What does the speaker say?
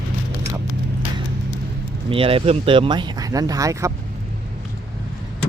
ครับ มีอะไรเพิ่มเติมไหมอ่ะด้านท้ายครับ